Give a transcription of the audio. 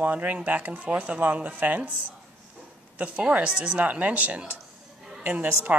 Wandering back and forth along the fence. The forest is not mentioned in this part.